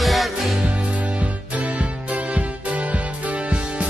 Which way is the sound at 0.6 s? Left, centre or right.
Right.